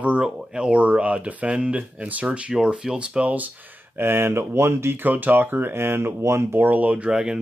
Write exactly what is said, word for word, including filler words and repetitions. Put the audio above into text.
Or uh, defend and search your field spells, and one Decode Talker and one Borreload Dragon.